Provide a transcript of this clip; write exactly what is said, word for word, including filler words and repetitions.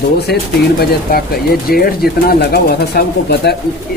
दो से तीन बजे तक ये जेठ जितना लगा हुआ था, सबको पता है।